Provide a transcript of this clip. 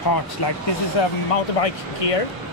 Parts. Like this is a motorbike gear.